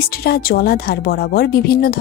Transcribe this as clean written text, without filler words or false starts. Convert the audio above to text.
জলাধার বরাবর বিভিন্ন।